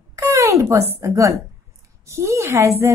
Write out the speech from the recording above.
kind girl. He has a